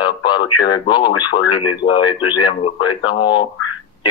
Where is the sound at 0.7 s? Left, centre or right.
Centre.